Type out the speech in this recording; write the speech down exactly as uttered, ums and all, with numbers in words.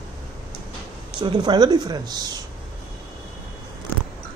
So we can find the difference.